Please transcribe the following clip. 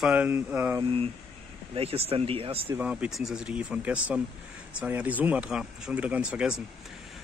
Welches denn die erste war, beziehungsweise die von gestern. Das war ja die Sumatra, schon wieder ganz vergessen.